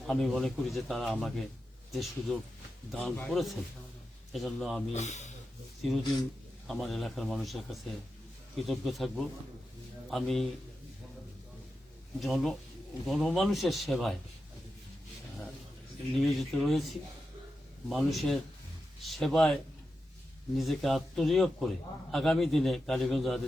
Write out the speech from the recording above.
আমি মনে করি যে তারা আমাকে যে সুযোগ দান করেছেন, এজন্য আমি চিরদিন আমার এলাকার মানুষের কাছে কৃতজ্ঞ থাকব। আমি গণমানুষের সেবায় নিয়োজিত রয়েছি। মানুষের সেবায় নিজেকে আত্মনিয়োগ করে আগামী দিনে কালীগঞ্জ।